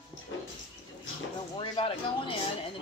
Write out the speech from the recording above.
Don't worry about it going in. And then